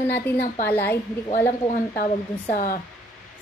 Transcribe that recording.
Natin ng palay. Hindi ko alam kung anong tawag dun sa.